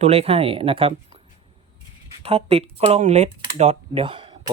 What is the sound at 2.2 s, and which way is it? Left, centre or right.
Speech, right.